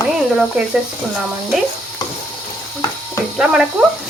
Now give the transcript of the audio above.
ఇందులోకి వేసేసుకున్నామండి. ఇట్లా మనకు.